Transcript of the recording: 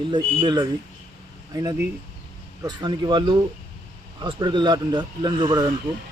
ఇల్లు వెళ్ళది అయినది. ప్రస్తుతానికి వాళ్ళు హాస్పిటల్కి వెళ్ళాటుండే పిల్లల్ని చూపడానికి.